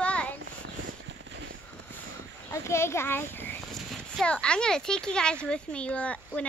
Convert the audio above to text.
Fun. Okay, guys. So I'm gonna take you guys with me when